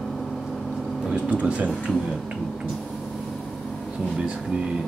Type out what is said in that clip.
Okay, it's 2%, 2, yeah, 2, 2. So basically.